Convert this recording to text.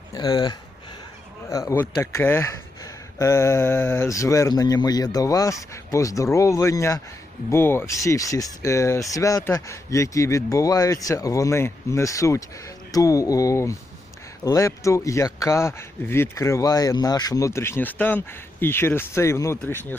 От таке звернення моє до вас, поздоровлення, бо всі-всі свята, які відбуваються, вони несуть ту лепту, яка відкриває наш внутрішній стан, і через цей внутрішній